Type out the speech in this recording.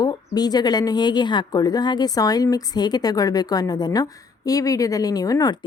ಬೀಜಗಳನ್ನು ಹೇಗೆ ಹಾಕ್ಕೊಳ್ಳೋದು, ಹಾಗೆ ಸಾಯಿಲ್ ಮಿಕ್ಸ್ ಹೇಗೆ ತಗೊಳ್ಬೇಕು ಅನ್ನೋದನ್ನು ಈ ವಿಡಿಯೋದಲ್ಲಿ ನೀವು ನೋಡ್ತೀರಿ.